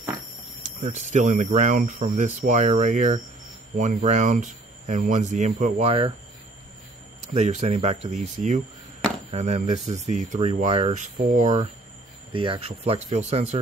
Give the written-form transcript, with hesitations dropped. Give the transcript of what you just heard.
They're stealing the ground from this wire right here. One ground and one's the input wire that you're sending back to the ECU. And then this is the three wires for the actual flex fuel sensor.